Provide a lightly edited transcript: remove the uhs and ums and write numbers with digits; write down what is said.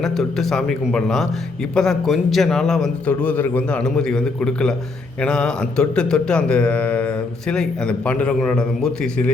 தொட்டு சாமி கும்பிடலாம். இப்போ தான் கொஞ்ச நாளாக வந்து தொடுவதற்கு வந்து அனுமதி வந்து கொடுக்கல. ஏன்னா அந்த தொட்டு தொட்டு அந்த சிலை, அந்த பாண்டுரங்கனோட அந்த மூர்த்தி சிலை.